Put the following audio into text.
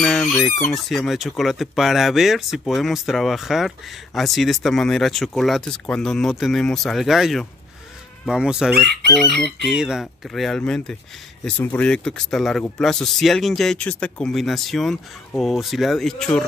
De cómo se llama, de chocolate, para ver si podemos trabajar así de esta manera chocolates cuando no tenemos al gallo. Vamos a ver cómo queda realmente. Es un proyecto que está a largo plazo. Si alguien ya ha hecho esta combinación o si le ha hecho.